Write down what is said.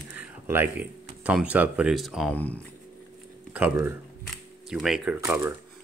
I like it. Thumbs up for this cover, UMaker cover.